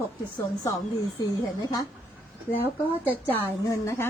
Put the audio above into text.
6.02 DC เห็นไหมคะ แล้วก็จะจ่ายเงินนะคะ